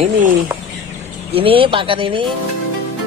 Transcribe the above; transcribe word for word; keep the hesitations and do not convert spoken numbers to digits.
Ini, ini pakan ini.